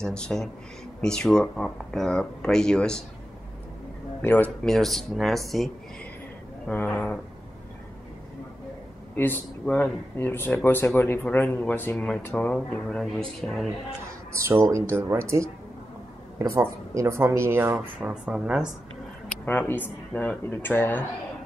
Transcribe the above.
And share measure of the previous middle is one second different was in method different which can show in the practice. In the formula from us is the illustrate.